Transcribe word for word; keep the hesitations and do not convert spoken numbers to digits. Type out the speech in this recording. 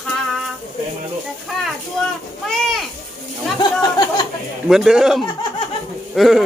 ค่า แต่ค่าตัวแม่ รับรอง เหมือนเดิม เออ